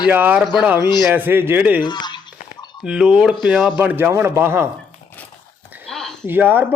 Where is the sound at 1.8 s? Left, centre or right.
Left.